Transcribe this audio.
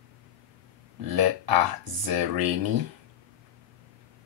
Le Ahzereni.